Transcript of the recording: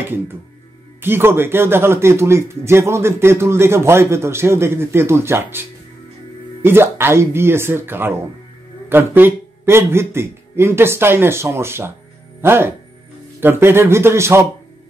কিন্তু কি করবে, কেউ দেখালো তেঁতুলি, যে কোনোদিন তেঁতুল দেখে ভয় পেত, সেও দেখেছি তেঁতুল চাটছে। এই যে আইবিএস এর কারণ, কারণ পেট ভিত্তিক ইন্টেস্টাইনের সমস্যা, হ্যাঁ, কারণ পেটের ভিতরেই সব।